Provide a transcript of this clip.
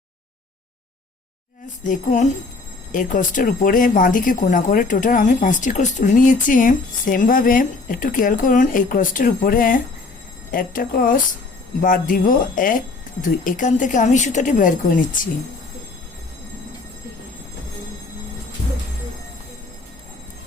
দেখুন, এই ক্রসটার উপরে বাঁদিকে কোনা করে টোটাল আমি 5টি ক্রস তুলে নিয়েছি। সেমভাবে একটু খেয়াল করুন, এই ক্রসটার উপরে একটা ক্রস বাদ দিব, 1 2, এখান থেকে আমি সুতাটি বের করে নিচ্ছি।